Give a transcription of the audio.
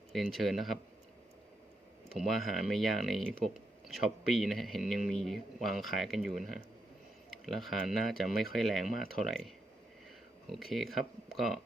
เรียนเชิญนะครับ ผมว่าหาไม่ยากในพวก Shopee นะฮะ เห็นยังมีวางขายกันอยู่นะฮะ ราคาน่าจะไม่ค่อยแรงมากเท่าไหร่ โอเคครับ ก็